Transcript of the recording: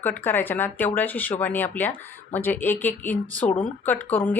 Cut करायच्या ना तेवढ्याच हिशोबाने आपल्या म्हणजे 1-1 इंच सोडून कट करून.